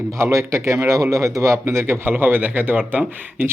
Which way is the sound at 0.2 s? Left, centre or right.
Right.